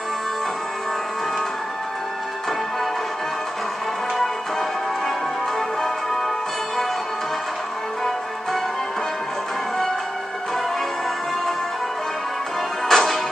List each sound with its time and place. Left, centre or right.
4.2 s music: centre
12.8 s music: centre